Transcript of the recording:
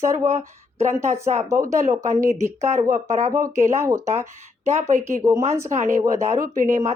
सर्व ग्रंथाचा बौद्ध लोकांनी धिक्कार व पराभव केला होता. त्यापैकी गोमांस खाणे व दारू पिणे.